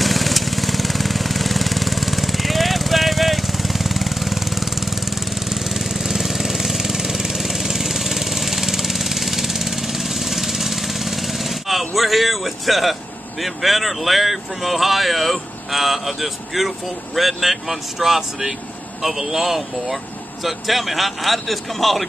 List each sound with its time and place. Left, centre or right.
0.0 s vehicle: centre
13.4 s speech: centre